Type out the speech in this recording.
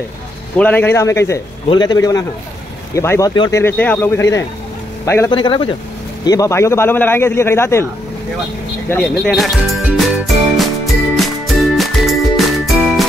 कूड़ा नहीं खरीदा हमने कहीं से, भूल गए थे वीडियो बनाना। ये भाई बहुत प्योर तेल बेचते हैं, आप लोग भी खरीदे हैं। भाई गलत तो नहीं कर रहा कुछ? ये भाइयों के बालों में लगाएंगे इसलिए खरीदा तेल। चलिए मिलते हैं ना।